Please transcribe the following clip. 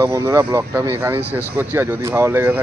বন্ধুরা, ব্লগটা আমি এখানেই শেষ করছি। আর যদি ভালো লেগে থাকে।